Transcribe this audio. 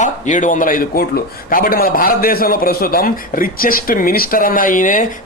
705 కోట్లు. కాబట్టి మన భారతదేశంలో ప్రస్తుతం రిచెస్ట్ మినిస్టర్ అన్న ఈయనే.